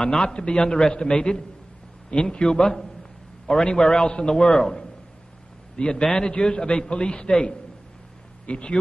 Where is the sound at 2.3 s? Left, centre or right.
Left.